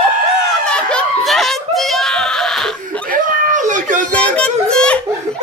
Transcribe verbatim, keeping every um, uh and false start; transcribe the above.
Lekker.